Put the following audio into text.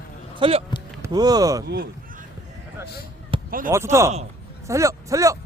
살려. Good. 아, 좋다. 살려, 살려.